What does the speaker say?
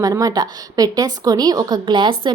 అనమాట. పెట్టేసుకొని ఒక గ్లాస్.